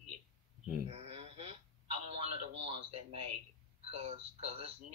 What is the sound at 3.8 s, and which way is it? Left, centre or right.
Speech, centre.